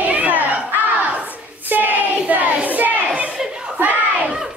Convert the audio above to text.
8, 7, 6, 5.